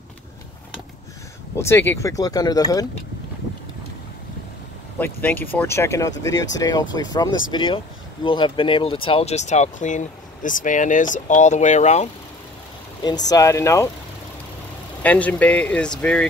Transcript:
We'll take a quick look under the hood. I'd like to thank you for checking out the video today. Hopefully from this video, you will have been able to tell just how clean this van is all the way around, inside and out. Engine bay is very